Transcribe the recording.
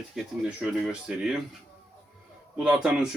Etiketini de şöyle göstereyim. Bu da Atanın.